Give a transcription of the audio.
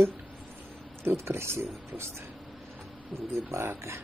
Тут красиво просто. Улыбака.